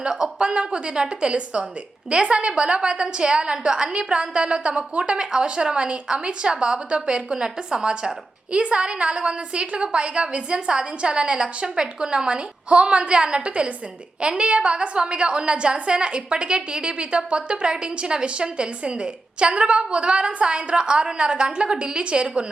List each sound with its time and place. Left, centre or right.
0.0 s a woman's voice: centre